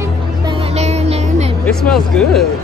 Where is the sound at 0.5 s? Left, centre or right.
Centre.